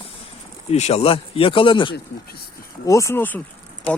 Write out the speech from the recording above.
İnşallah yakalanır. Olsun olsun.